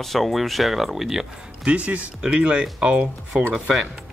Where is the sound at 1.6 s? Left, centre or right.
Right.